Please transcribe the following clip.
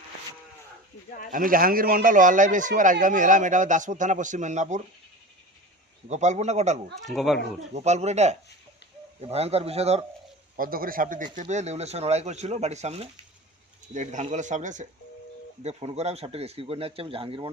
আমি Jahangir Mondal, wild life rescuer. আজকে আমি এলাম, এটা দাসপুর থানা, পশ্চিম মেদিনীপুর, গোপালপুর না গোটালপুর? গোপালপুর। গোপালপুর। এটা এই ভয়ঙ্কর বিষয়ধর পদ্মখড়ি সাপটি দেখতে পেয়ে লেউলের সঙ্গে লড়াই করছিল বাড়ির সামনে, এটি ধানকলের সামনে। দিয়ে ফোন করে আমি সাপটি রেস্কিউ করে নিয়ে যাচ্ছি। আমি জাহাঙ্গীর মন্ডল।